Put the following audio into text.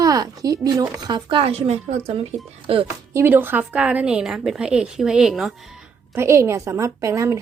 ฮิบิโนะคาฟกาใช่ไหมถ้าเราจำไม่ผิด เออฮิบิโนะคาฟกานั่นเองนะ เป็นพระเอกชื่อพระเอกเนาะ พระเอกเนี่ยสามารถแปลงร่างเป็น